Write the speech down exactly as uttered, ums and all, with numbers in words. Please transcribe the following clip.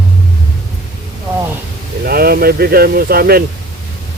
Kailangan maibigay mo sa amin.